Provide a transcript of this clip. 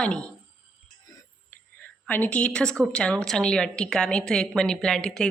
आणि ती इथंच खूप चांगली वाटते, कारण इथं एक मनी प्लांट, इथे.